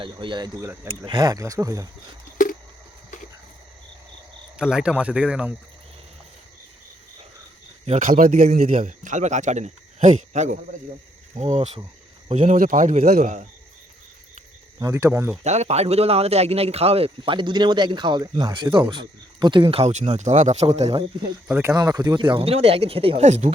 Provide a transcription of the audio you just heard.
হয়ে যাবে দু গ্লাস, এক গ্লাস। হ্যাঁ, এক গ্লাস করে হয়ে যাবে। তার লাইটটা মাসে দেখে দেখে নাম। এবার খালপাড়ের দিকে একদিন যেতে হবে। খালবার কাজ কাটেনি। হেই। হ্যাঁ গো। ও সো ওই জন্য বলছে পাড়ায় ঢুকেছে, তাই তো? হ্যাঁ। ওদিকটা বন্ধ। তার আগে পাড়ে ঢুকে বললাম, আমাদের তো একদিন একদিন খাওয়া হবে, পাড়ে দুদিনের মধ্যে একদিন খাওয়া হবে। না, সে তো অবশ্যই, প্রত্যেকদিন খাওয়া উচিত নয় তো, তারা ব্যবসা করতে আসে ভাই, তাহলে কেন আমরা ক্ষতি করতে যাবো? দুদিনের মধ্যে একদিন খেতেই হবে। হ্যাঁ, দু।